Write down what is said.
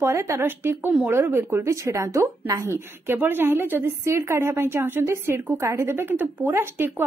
ପରେ ତାର ଷ୍ଟିକ୍କୁ ମୂଳରୁ ବିଲକୁଲ ବି ଛିଡ଼ାନ୍ତୁ ନାହିଁ। କେବଳ ଚାହିଁଲେ ଯଦି ସିଡ୍ କାଢିବା ପାଇଁ ଚାହୁଁଛନ୍ତି, ସିଡ୍କୁ କାଢିଦେବେ, କିନ୍ତୁ ପୁରା ଷ୍ଟିକ୍କୁ।